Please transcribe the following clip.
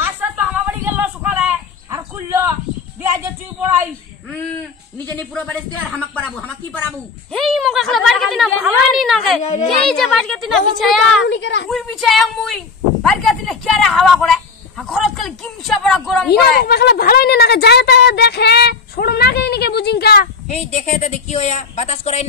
আচ্ছা তো আমার বাড়ি গেল সকালে আর খুললো বিয়া যে তুই পড়াই। নিজে নি পুরো পারিস তুই আর হামাক পারাবো, হামাক কি পারাবো? হেই মোক একলা বাড়ি দিনা ভালো নি নাগে। এই যে বাড়ি দিনা বিছায়া। মুই বিছায়া মুই বাড়ি দিনা কি আরে হাওয়া করে আর ঘরত খালি গিমসা পড়া গরম করে। ইনা মোক একলা ভালোই নি নাগে, যায় তাই দেখে শরম নাগে নিকে বুঝিনকা। এই দেখে তো দেখি হইয়া বাতাস করাই।